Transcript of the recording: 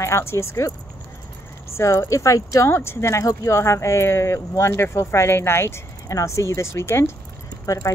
Altius group. So if I don't, then I hope you all have a wonderful Friday night, and I'll see you this weekend. But if I